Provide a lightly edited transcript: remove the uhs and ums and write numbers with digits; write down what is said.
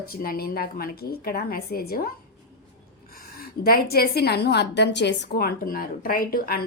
వచ్చిందండి ఇందాక మనకి ఇక్కడ మెసేజ్. దయచేసి నన్ను అర్థం చేసుకో అంటున్నారు. Try to.